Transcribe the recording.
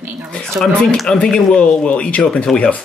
Are we still I'm thinking we'll each open until we have